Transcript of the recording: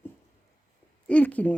İlk ilmeği.